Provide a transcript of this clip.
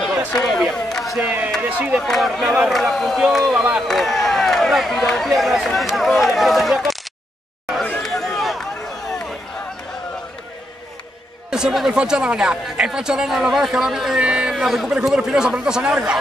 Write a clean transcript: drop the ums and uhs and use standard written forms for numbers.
Segovia se decide por Navarro, la punteó abajo. Rápido de piernas, se anticipó, la pelota es de Se mueve el Facharana la baja, la recupera el jugador Espinosa, pelotazo largo.